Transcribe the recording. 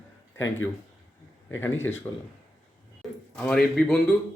Thank you. এখানেই শেষ করলাম। আমার এফবি বন্ধু।